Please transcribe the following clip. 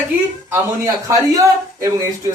কি? অ্যামোনিয়া ক্ষারীয় এবং H2।